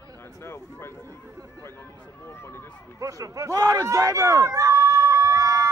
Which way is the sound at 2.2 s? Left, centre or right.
Left.